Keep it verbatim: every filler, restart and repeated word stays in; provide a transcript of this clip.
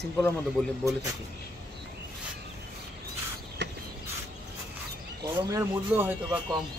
সিম্পলের মধ্যে বলে বলে থাকি। কলমের মূল্য হয়তো বা কম।